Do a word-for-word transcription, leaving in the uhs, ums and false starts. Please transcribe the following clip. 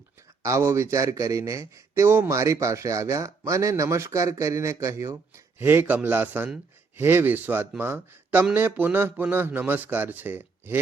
આવો વિચાર કરીને તેઓ મારી પાસે આવ્યા અને નમસ્કાર કરીને કહ્યું, હે કમલાસન, હે વિશ્વાત્મા, તમને પુનઃ પુનઃ નમસ્કાર છે. હે.